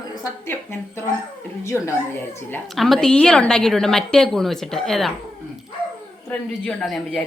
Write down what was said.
സത്യം, ഞാൻ ഇത്ര രുചി ഉണ്ടാവുമെന്ന് വിചാരിച്ചില്ല. അമ്മ തീയൽ ഉണ്ടാക്കിയിട്ടുണ്ട് മറ്റേ കൂണ് വെച്ചിട്ട്. ഏതാ? ഇത്രയും രുചി ഉണ്ടാവുമെന്ന് ഞാൻ വിചാരിച്ചില്ല.